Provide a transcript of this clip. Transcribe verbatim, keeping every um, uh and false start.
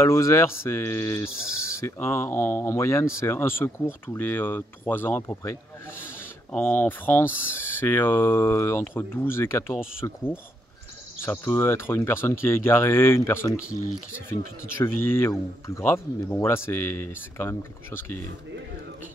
Lozère, c'est, c'est un, en, en moyenne, c'est un secours tous les euh, trois ans à peu près. En France, c'est euh, entre douze et quatorze secours. Ça peut être une personne qui est égarée, une personne qui, qui s'est fait une petite cheville ou plus grave. Mais bon, voilà, c'est, c'est quand même quelque chose qui est,